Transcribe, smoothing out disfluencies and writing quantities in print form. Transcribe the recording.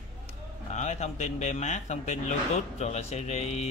Đó, cái thông tin BMAX, thông tin Bluetooth rồi là series.